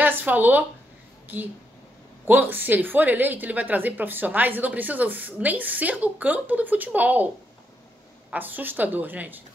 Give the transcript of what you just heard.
Falou que se ele for eleito, ele vai trazer profissionais e não precisa nem ser do campo do futebol. Assustador, gente.